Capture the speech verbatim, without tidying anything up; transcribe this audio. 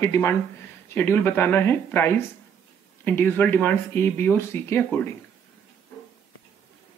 Demand schedule बताना है, price, individual demands A, B और सी के अकॉर्डिंग।